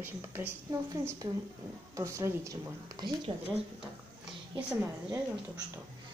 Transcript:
Попросить, но, в принципе, просто родителей можно попросить разрезать вот так. Я сама разрезала только что.